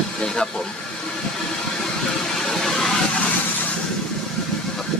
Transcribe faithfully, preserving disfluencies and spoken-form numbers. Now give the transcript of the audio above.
นี่ครับผม